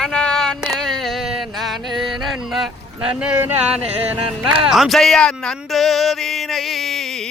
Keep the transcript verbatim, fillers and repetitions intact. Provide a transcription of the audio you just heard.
நானே நானே நன்னா நன்னே நானே நன்னா. அம்சையா நன்று தீனை.